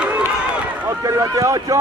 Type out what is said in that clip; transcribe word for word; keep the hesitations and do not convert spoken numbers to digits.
Occhio, arrivate otto.